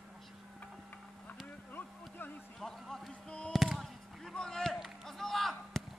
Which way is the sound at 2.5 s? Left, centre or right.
Centre.